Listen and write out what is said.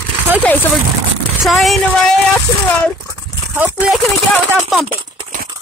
Okay, so we're trying to ride out to the road. Hopefully I can make it out without bumping.